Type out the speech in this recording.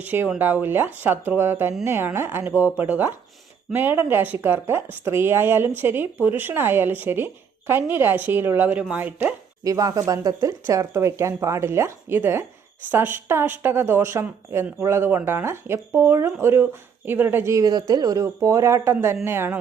ഉണ്ടാവില്ല, ശത്രുത തന്നെയാണ് അനുഭവപ്പെടുക. മേടം രാശിക്കാർക്ക് സ്ത്രീയായാലും ശരി പുരുഷനായാലും ശരി കന്നിരാശിയിലുള്ളവരുമായിട്ട് വിവാഹബന്ധത്തിൽ ചേർത്ത് വയ്ക്കാൻ പാടില്ല. ഇത് ഷഷ്ടാഷ്ടക ദോഷം ഉള്ളതുകൊണ്ടാണ്. എപ്പോഴും ഇവരുടെ ജീവിതത്തിൽ ഒരു പോരാട്ടം തന്നെയാണ്.